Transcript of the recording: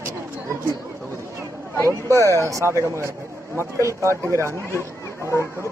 ரொம்ப சாதகமாக இருக்கு. மக்கள் காட்டுகிற அன்பு, அவர்கள்.